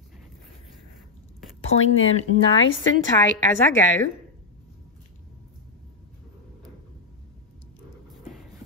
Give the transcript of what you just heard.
Pulling them nice and tight as I go.